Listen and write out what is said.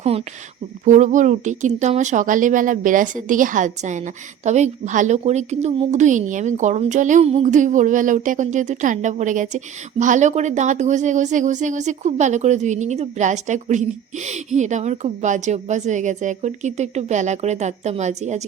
এখন ভোর ভোর উঠি, কিন্তু আমার সকালবেলা ব্রাশের দিকে হাত যায় না। তবে ভালো করে কিন্তু মুখ ধুয়ে নিই আমি, গরম জলেও মুখ ধুই ভোরবেলা উঠে। এখন যেহেতু ঠান্ডা পড়ে গেছে, ভালো করে দাঁত ঘষে ঘষে ঘষে ঘষে খুব ভালো করে ধুয়ে নিই, কিন্তু ব্রাশটা করিনি। এটা আমার খুব বাজে অভ্যাস হয়ে গেছে এখন, কিন্তু একটু বেলা করে দাঁতটা মাজি। আজ।